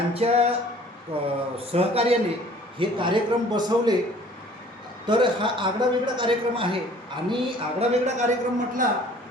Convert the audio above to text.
यांच्या सहकार्याने हे कार्यक्रम बसवले तर हा आगळा वेगळा कार्यक्रम आहे. आणि आगळा वेगळा कार्यक्रम म्हटला.